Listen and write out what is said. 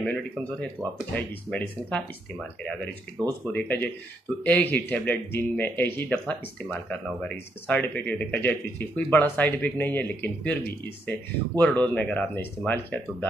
Immunity कमज़ोर है तो आपको चाहिए इस मेडिसिन का इस्तेमाल करें। अगर इसकी डोज को देखा जाए तो एक ही टैबलेट दिन में एक ही दफ़ा इस्तेमाल करना होगा। अगर इसके साइड इफेक्ट देखा जाए तो इसकी कोई बड़ा साइड इफेक्ट नहीं है, लेकिन फिर भी इससे ओवर डोज में अगर आपने इस्तेमाल किया तो।